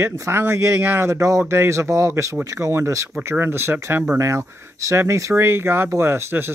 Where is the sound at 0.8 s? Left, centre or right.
Right.